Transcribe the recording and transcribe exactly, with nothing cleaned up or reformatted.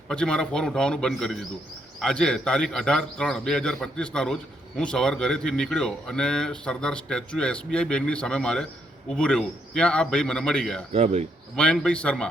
પછી મારા ફોન ઉઠાવવાનું બંધ કરી દીધું. આજે તારીખ અઢાર ત્રણ બે હજાર પચીસના રોજ હું સવાર ઘરેથી નીકળ્યો અને સરદાર સ્ટેચ્યુ એસબીઆઈ બેંકની સામે મારે ઊભું રહેવું, ત્યાં આ ભાઈ મને મળી ગયા. હા ભાઈ. મયંકભાઈ શર્મા.